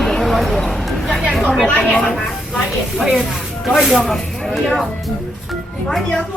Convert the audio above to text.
อย่างส่งไป101เหรอคะ101 101 100เดียวครับ 100เดียว.